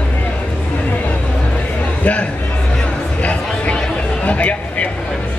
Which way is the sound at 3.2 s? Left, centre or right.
Left.